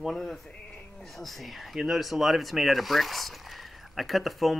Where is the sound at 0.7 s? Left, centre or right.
Centre.